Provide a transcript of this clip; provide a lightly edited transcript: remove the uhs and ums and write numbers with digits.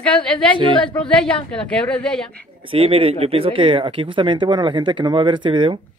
Es de ellos, es de ella, que la quebre es de ella. Sí, mire, yo pienso que aquí justamente, bueno, la gente que no va a ver este video,